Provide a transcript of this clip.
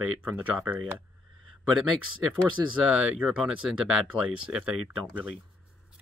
bait from the drop area. But it forces your opponents into bad plays if they don't really.